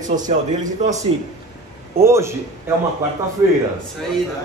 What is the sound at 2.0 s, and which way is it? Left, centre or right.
Speech, centre.